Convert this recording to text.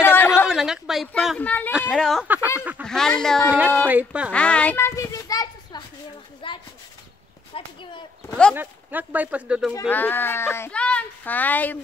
Oh, nangakbay pa. Naro, oh. Hello. Nangakbay pa. Hi. Mal, wie wir Saltos machen. Wir machen Saltos. Warte, geh mal. Ngakbay pa sa Dodong Bill. Hi. Hi.